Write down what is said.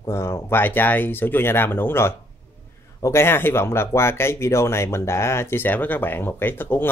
vài chai sữa chua nha đam mình uống rồi. Ok ha, hy vọng là qua cái video này mình đã chia sẻ với các bạn một cái thức uống ngon.